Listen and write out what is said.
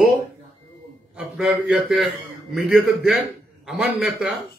আপনার ইয়াতে মিডিয়াতে দেন, আমার নেতা।